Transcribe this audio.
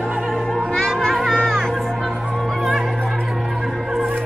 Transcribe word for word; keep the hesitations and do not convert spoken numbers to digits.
Mama, chodź!